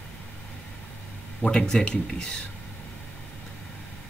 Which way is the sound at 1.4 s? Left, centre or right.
Centre.